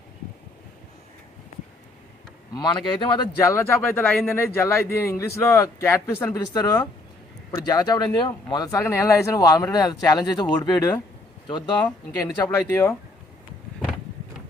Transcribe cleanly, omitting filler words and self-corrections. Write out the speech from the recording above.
మనకైతే మాత్రం జల్ల చేపలు అయితే లాగిందండి. జల్ల దీని ఇంగ్లీష్లో క్యాట్ ఫిష్ అని పిలుస్తారు. ఇప్పుడు జల్ల చేపలు ఏంది, మొదటిసారిగా నేను లాగేసాను. వాల్మీకి ఛాలెంజ్ అయితే ఓడిపోయాడు. చూద్దాం ఇంకా ఎన్ని చేపలు అవుతాయో.